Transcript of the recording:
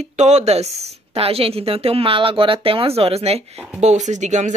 Todas, tá, gente? Então, eu tenho mala agora até umas horas, né? Bolsas, digamos.